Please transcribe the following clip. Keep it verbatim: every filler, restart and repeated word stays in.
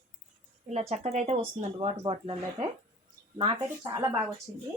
ఇలా చక్కగా అయితే వస్తుందండి వాటర్ బాటిల్ అయితే. నాకైతే చాలా బాగా వచ్చింది.